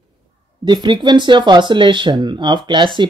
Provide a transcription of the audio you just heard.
The frequency of oscillation of class C